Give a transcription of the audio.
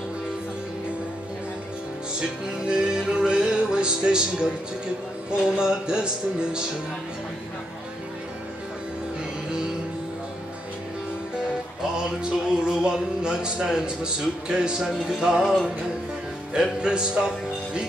Sitting in a railway station, got a ticket for my destination. On a tour of one night stands, my suitcase and guitar in hand. Every stop.